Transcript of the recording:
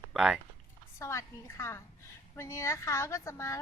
ไป สวัสดีค่ะ วันนี้นะคะก็จะมา